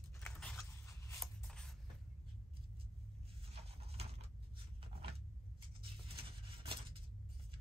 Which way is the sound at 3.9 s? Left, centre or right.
Right.